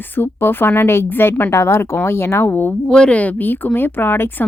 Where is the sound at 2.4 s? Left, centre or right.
Left.